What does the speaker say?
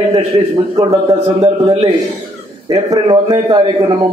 Industries ಮುಚ್ಕೊಂಡಂತ ಸಂದರ್ಭದಲ್ಲಿ April 1ನೇ ತಾರೀಕು ನಮ್ಮ.